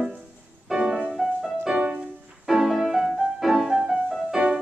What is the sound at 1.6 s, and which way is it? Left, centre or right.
Music, centre.